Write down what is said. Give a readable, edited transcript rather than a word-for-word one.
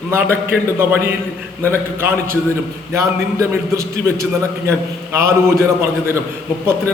നടക്കേണ്ടുന്ന വഴിയിൽ നിനക്ക് കാണിച്ചു തരും. ഞാൻ നിന്റെ മേൽ ദൃഷ്ടി വെച്ച് നിനക്ക് ഞാൻ ആലോചന പറഞ്ഞു തരും. 32.